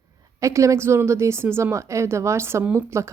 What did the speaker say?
Eklemek zorunda değilsiniz ama evde varsa mutlaka.